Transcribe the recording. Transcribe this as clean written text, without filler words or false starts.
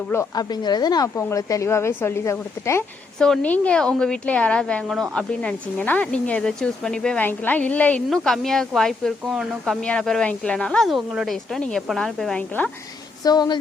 எவ்வளோ அப்படிங்கிறது நான் இப்போ உங்களுக்கு தெளிவாகவே சொல்லி தான் கொடுத்துட்டேன். ஸோ நீங்கள் உங்கள் வீட்டில் யாராவது வாங்கணும் அப்படின்னு நினச்சிங்கன்னா நீங்கள் இதை சூஸ் பண்ணி போய் வாங்கிக்கலாம். இல்லை இன்னும் கம்மியாக வாய்ப்பு இருக்கும், இன்னும் கம்மியான பேர் வாங்கிக்கலனாலும் அது உங்களோட இஷ்டம், நீங்கள் எப்போனாலும் போய் வாங்கிக்கலாம். ஸோ உங்களுக்கு.